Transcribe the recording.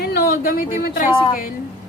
Ano, gamitin mo yung tricycle.